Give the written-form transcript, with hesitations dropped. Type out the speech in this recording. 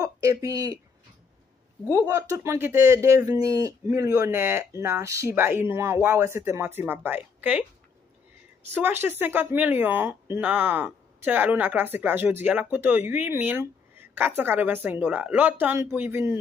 Epi Google tout moun ki te devni milyonè nan Shiba Inu an, wa wè se te manti m ap bay, ok? Si w achte 50 milyon nan Terra Luna Classic la jodi a, l ap koute w 8485 dola. Lè w tann pou i vin.